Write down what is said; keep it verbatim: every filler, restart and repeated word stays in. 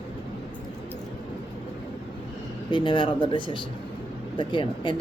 പിന്നെ വേറെ എന്തുണ്ട് വിശേഷം? ഇതൊക്കെയാണ് എന്റെ.